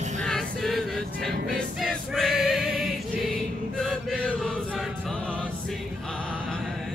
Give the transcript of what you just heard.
Master, the tempest is raging, the billows are tossing high.